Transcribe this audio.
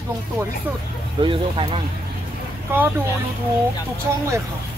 ลงตัวที่สุด ดู YouTube ใครมั่ง ก็ดู YouTube ทุกช่องเลยค่ะ